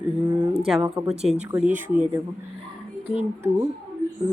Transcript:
জামা কাপড় চেঞ্জ করিয়ে শুইয়ে দেবো। কিন্তু।